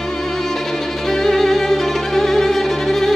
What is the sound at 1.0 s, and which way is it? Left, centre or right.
Violin, centre.